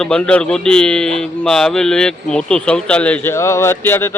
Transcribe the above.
બંદર ગોદીમાં આવેલું એક મોટું શૌચાલય છે. હવે અત્યારે તો.